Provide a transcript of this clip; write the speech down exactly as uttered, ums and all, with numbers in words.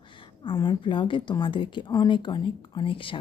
আমার ব্লগে তোমাদেরকে অনেক অনেক অনেক স্বাগত।